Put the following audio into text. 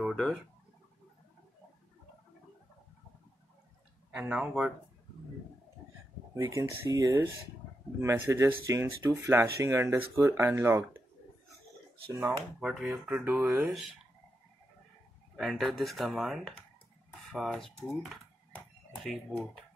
Loader. And now what we can see is message has changed to flashing underscore unlocked. So now what we have to do is enter this command fastboot reboot.